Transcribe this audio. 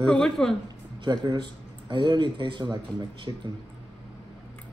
For which one? Checkers. I literally tasted like a McChicken.